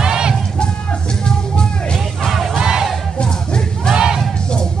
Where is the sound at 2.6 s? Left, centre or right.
Centre.